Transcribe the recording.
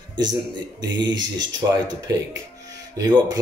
Isn't the easiest trade to pick. If you've got